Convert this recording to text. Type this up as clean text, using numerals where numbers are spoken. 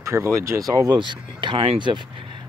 Privileges, all those kinds of